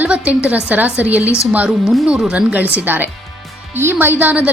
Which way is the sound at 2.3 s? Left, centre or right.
Right.